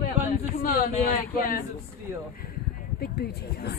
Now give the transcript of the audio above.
Buns of steel, man. Yeah. Buns of steel. Big booty.